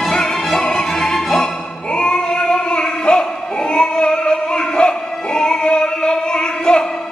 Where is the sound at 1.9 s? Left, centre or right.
Left.